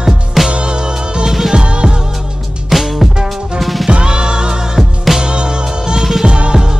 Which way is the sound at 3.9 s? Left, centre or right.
Right.